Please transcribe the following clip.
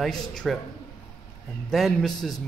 Nice trip. And then Mrs.